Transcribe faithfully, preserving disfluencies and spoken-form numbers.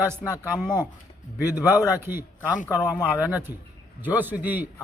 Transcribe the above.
વિકાસના કામમાં ભેદભાવ રાખી કામ કરવામાં આવ્યા નથી. જો સુધી.